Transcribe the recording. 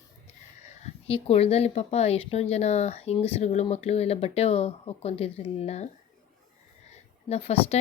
ಈ ಕೊಳದಲ್ಲಿ ಪಾಪ ಎಷ್ಟೊಂದು ಜನ ಹೆಂಗಸ್ರುಗಳು, ಮಕ್ಕಳು ಎಲ್ಲ ಬಟ್ಟೆ ಒಕ್ಕೊತಿದ್ರಿಲ್ಲ. ನಾವು ಫಸ್ಟ್.